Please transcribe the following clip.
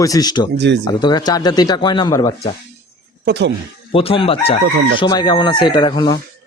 বৈশিষ্ট্য। জি জি। আচ্ছা, তো 4 দাঁতে এটা কয় নাম্বার বাচ্চা? প্রথম। প্রথম বাচ্চা। প্রথম বাচ্চা। সময় কেমন আছে এটার এখনো?